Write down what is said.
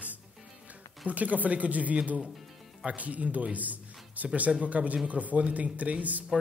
Por que que eu falei que eu divido aqui em dois? Você percebe que o cabo de microfone tem três